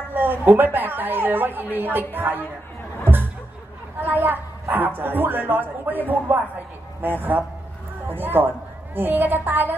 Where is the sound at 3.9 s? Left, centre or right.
Right.